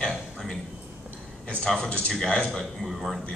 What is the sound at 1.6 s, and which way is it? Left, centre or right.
Speech, centre.